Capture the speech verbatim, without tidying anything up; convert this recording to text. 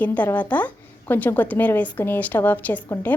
తర్వాత కొంచెం కొత్తిమీర వేసుకుని స్టవ్ ఆఫ్ చేసుకుంటే.